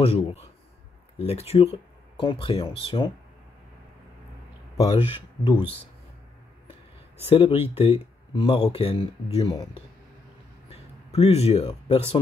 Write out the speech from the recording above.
Bonjour. Lecture compréhension, page 12. Célébrité marocaine du monde. Plusieurs personnages.